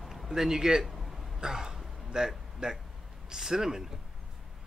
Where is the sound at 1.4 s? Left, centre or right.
Centre.